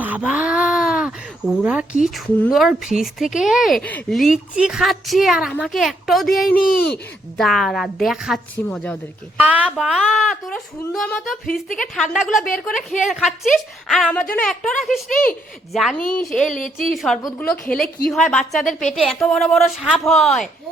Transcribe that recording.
বাবা, ওরা কি সুন্দর ফ্রিজ থেকে লিচি খাচ্ছে আর আমাকে একটাও দেয়নি। দাঁড়া, দেখাচ্ছি মজা ওদেরকে। বাবা, তোরা সুন্দর মতো ফ্রিজ থেকে ঠান্ডাগুলো বের করে খেয়ে খাচ্ছিস আর আমার জন্য একটাও রাখিসনি। জানিস এই লিচি শরবতগুলো খেলে কি হয়? বাচ্চাদের পেটে এত বড় বড় সাপ হয়।